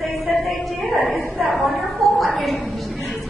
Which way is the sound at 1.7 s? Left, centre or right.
Centre.